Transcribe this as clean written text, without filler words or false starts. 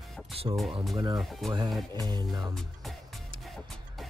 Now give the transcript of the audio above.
So I'm gonna go ahead and